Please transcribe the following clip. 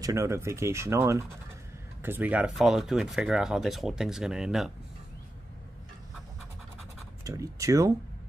Your notification on, because we got to follow through and figure out how this whole thing's going to end up. 32.